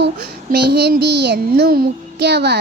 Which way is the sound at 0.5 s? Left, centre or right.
Right.